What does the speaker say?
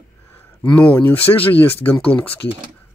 Но не у всех же есть гонконгский.